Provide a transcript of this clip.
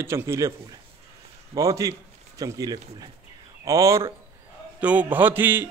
चमकीले फूल हैं, बहुत ही चमकीले फूल हैं और तो बहुत ही।